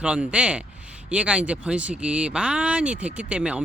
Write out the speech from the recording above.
그런데 얘가 이제 번식이 많이 됐기 때문에.